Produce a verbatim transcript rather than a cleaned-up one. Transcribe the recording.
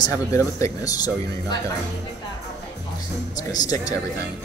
Have a bit of a thickness, so you know you're not gonna, it's gonna stick to everything.